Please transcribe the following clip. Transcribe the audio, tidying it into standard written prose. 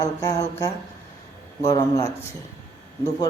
হালকা হালকা গরম লাগছে। দুপুর।